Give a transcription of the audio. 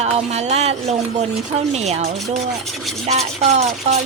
เอามาราดลงบนข้าวเหนียวด้วยได้ก็